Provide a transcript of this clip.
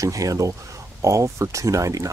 Handle, all for $2.99.